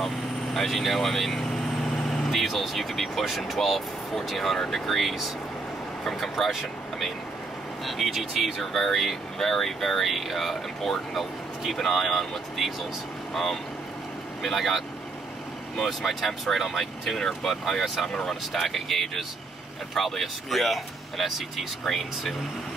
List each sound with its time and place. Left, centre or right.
0.0 s speech: centre
7.8 s speech: centre